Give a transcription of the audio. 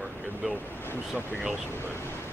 And they'll do something else with it.